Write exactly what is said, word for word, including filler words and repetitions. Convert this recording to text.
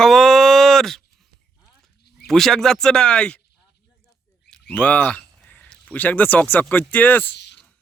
খবর? পোশাক যাচ্ছে নাই? বাহ, পোশাক তো চকচক করতেস।